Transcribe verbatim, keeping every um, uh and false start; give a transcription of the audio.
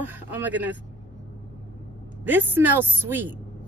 Oh my goodness. This smells sweet.